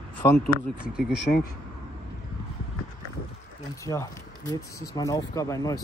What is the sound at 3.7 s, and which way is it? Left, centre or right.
Speech, centre.